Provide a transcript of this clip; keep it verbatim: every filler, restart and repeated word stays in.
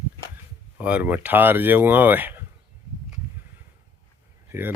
વારમાં ઠાર જેવું આવે.